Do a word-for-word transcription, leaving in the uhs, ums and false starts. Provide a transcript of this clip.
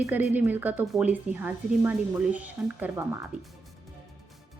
કરેલી મિલકતો પોલીસની હાજરીમાં ડિમોલિશન કરવામાં આવી.